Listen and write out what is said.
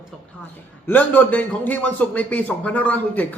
ตกทอดด้วยค่ะ เรื่องโดดเด่นของทีมวันศุกร์ในปี 2567